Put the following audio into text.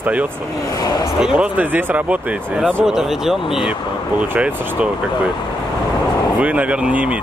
Остается? Вы просто здесь работаете. Работу ведем. И получается, что как бы вы, наверное, не имеете.